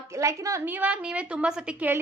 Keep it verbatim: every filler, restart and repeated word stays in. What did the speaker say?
Like you know ನೀವಾಗ ನೀವೇ ತುಂಬಾ ಸತಿ ಕೇಳಿ.